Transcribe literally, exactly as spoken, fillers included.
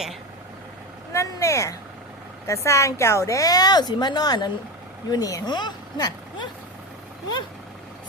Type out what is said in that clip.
นั่นแน่ กะสร้างเจ้าแล้วสิมานอนนั่นอยู่นี่หึนั่นหึ หึ